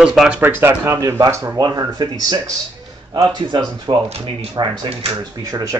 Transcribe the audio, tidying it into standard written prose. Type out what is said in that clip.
BoxBreaks.com doing box number 156 of 2012 Panini Prime Signatures. Be sure to check